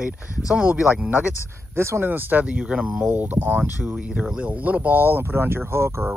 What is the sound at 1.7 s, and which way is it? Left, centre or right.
Speech, right.